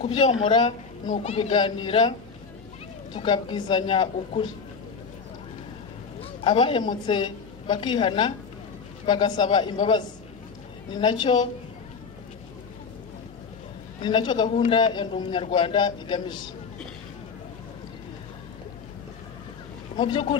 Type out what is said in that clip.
Kubyomora ni ukubiganira, tukabwizanya ukuri, abahemutse bakihana bagasaba imbabazi. Ni nacyo gahunda ya Ndi Umunyarwanda igamije. Mu by'ukuri.